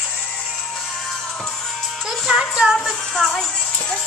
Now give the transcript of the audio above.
The.